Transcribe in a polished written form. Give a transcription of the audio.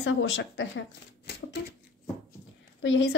हो सकता है। ओके, तो यही सब।